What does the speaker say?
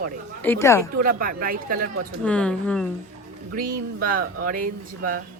এইটা? একটু ওরা ব্রাইট কালার পছন্দ করে, গ্রিন বা অরেঞ্জ বা।